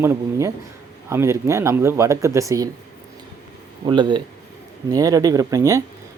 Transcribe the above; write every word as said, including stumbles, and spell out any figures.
பூமிங்க அமைந்திருக்குங்க. நமது வடக்கு திசையில் உள்ளது. நேரடி விற்பனைங்க.